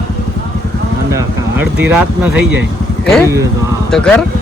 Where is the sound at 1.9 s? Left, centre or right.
Centre.